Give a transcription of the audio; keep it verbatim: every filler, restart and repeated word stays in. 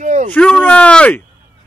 Shoot, Roy!